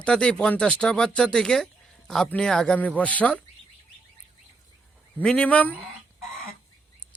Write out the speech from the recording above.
অর্থাৎ এই 50টা বাচ্চা থেকে আপনি আগামী বছর মিনিমাম।